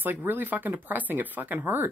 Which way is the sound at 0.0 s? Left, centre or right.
Right.